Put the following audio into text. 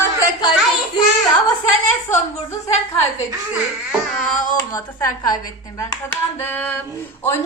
Sen kaybettin. Ama sen en son vurdun, sen kaybettin. Aa, olmadı, sen kaybettin. Ben kazandım. Oyunu.